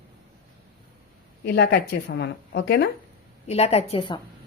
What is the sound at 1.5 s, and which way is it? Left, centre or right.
A woman's voice, left.